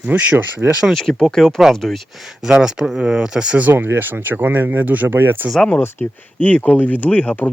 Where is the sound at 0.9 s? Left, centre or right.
Centre.